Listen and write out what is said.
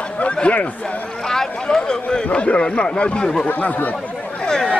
Yeah. Na na.